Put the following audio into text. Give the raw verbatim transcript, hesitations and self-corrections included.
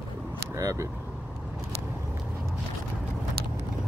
Grab it.